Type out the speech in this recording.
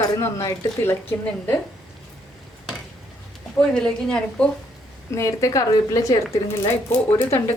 കറി നന്നായിട്ട് തിളയ്ക്കുന്നുണ്ട്. അപ്പോൾ ഇതിലേക്ക് ഞാനിപ്പോൾ നേരത്തെ കറിവേപ്പില ചേർത്തിരുന്നില്ല. ഇപ്പോൾ ഒരു തണ്ട്